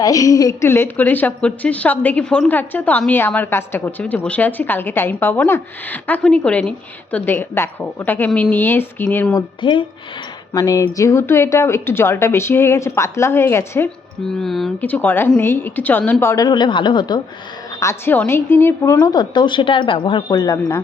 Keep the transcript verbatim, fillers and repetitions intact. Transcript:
তাই একটু লেট করে সব করছে, সব দেখি ফোন ঘাটছে, তো আমি আমার কাজটা করছি, বলছি বসে আছি, কালকে টাইম পাবো না, এখনই করে নিই। তো দেখো ওটাকে আমি নিয়ে স্কিনের মধ্যে, মানে যেহেতু এটা একটু জলটা বেশি হয়ে গেছে, পাতলা হয়ে গেছে, কিছু করার নেই, একটু চন্দন পাউডার হলে ভালো হতো, আছে অনেক দিনের পুরনো তো, তো সেটা আর ব্যবহার করলাম না।